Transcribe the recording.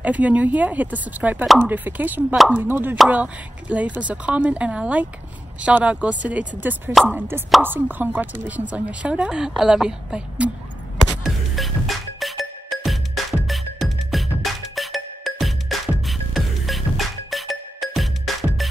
If you're new here, hit the subscribe button, notification button, you know the drill. Leave us a comment and a like. Shout out goes today to this person and this person. Congratulations on your shout out. I love you. Bye.